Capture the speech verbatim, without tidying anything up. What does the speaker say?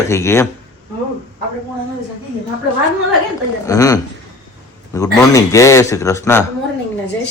થઈ ગઈ એમ. આપણે પોણા નવ જાગી ગયા, આપણે વાર ન લાગે ને તૈયાર. હમ ગુડ મોર્નિંગ, જય શ્રી કૃષ્ણ. મોર્નિંગ ને જય.